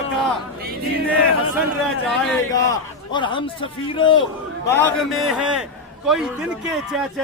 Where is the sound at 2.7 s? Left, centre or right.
Centre.